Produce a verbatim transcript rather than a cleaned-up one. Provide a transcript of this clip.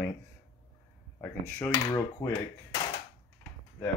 I can show you real quick that.